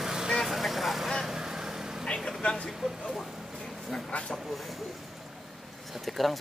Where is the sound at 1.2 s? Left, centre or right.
Centre.